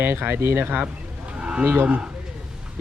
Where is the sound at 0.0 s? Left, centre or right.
Right.